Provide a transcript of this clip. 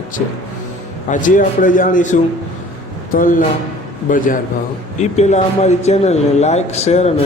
છે. આજે આપણે જાણીશું તલના બજાર ભાવ. એ પહેલાં અમારી ચેનલને લાઇક, શેર અને